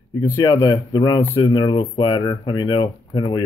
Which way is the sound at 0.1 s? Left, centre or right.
Centre.